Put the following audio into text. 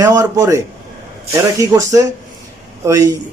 নেওয়ার পরে এরা কি করছে, ওই